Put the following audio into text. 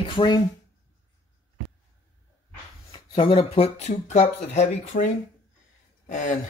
Cream. So I'm going to put 2 cups of heavy cream and